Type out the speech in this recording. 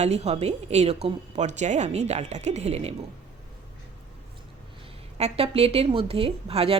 হবে এইরকম পর্যায়ে আমি ডালটাকে ঢেলে নেব। একটা প্লেটের মধ্যে ভাজা।